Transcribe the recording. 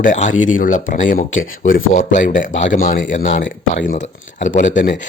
ആ രീതിയിലുള്ള പ്രണയമൊക്കെ ഒരു ഫോർ പ്ലേയുടെ ഭാഗമാണ് എന്നാണ് പറയുന്നത്. അതുപോലെ തന്നെ.